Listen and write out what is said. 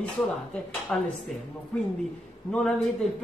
Isolate all'esterno, quindi non avete il